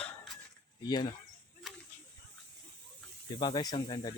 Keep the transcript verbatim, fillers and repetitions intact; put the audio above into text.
Ayan oh. Diba guys, ang ganda.